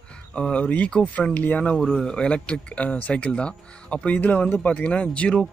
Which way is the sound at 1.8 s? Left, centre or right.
Centre.